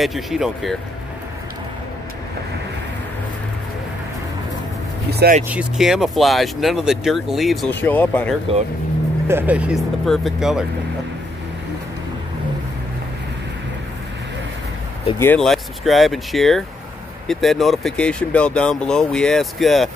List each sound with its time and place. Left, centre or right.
0.0 s speech: centre
5.1 s speech: right
5.5 s speech: centre
9.3 s speech: centre
15.1 s speech: centre